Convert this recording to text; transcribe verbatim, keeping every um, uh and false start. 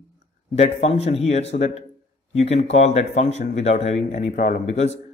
that function here so that you can call that function without having any problem, because